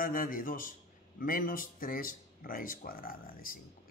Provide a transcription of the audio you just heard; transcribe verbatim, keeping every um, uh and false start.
De dos menos tres raíz cuadrada de cinco.